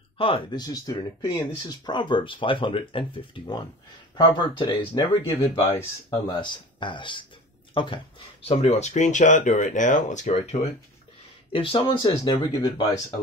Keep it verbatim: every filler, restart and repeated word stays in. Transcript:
Hi, this is Tutor Nick P, and this is Proverbs five hundred fifty-one. Proverb today is never give advice unless asked. Okay, somebody wants a screenshot, do it right now. Let's get right to it. If someone says never give advice unless